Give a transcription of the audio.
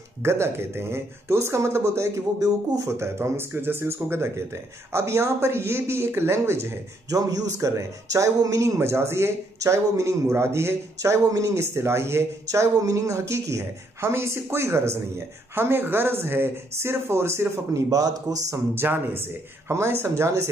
गधा कहते हैं तो उसका मतलब होता है कि वो बेवकूफ़ होता है, तो हम उसकी वजह से उसको गधा कहते हैं। अब यहाँ पर ये भी एक लैंग्वेज है जो हम यूज़ कर रहे हैं, चाहे वो मीनिंग मजाजी है, चाहे वो मीनिंग मुरादी है, चाहे वो मीनिंग इस्तिलाही है, चाहे वो मीनिंग हकीकी है, हमें इससे कोई गरज नहीं है। हमें गरज है सिर्फ और सिर्फ अपनी बात को समझाने से, हमें समझाने से।